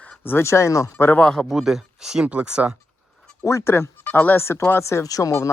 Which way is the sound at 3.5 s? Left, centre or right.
Left.